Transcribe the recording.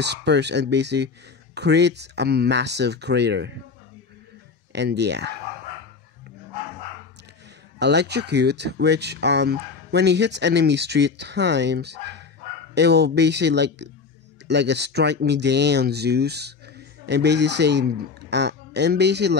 Disperse and basically creates a massive crater. And yeah. Electrocute, which when he hits enemies 3 times, it will basically like a strike me down Zeus, and basically saying and basically.